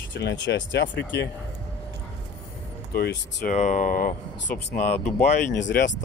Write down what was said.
Значительная часть Африки. То есть, собственно, Дубай не зря.